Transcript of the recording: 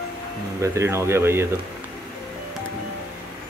बेहतरीन हो गया भाई ये तो।